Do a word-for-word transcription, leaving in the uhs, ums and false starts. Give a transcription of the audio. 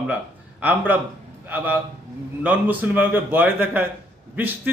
আমরা আমরা আবার নন মুসলমানকে ভয় দেখায়। বিস্তৃত।